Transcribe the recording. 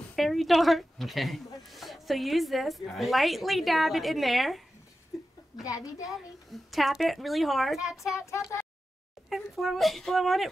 Very dark. Okay. So use this. All right. Lightly dab it in there. Dabby, dabby. Tap it really hard. Tap, tap, tap, tap. And blow on it.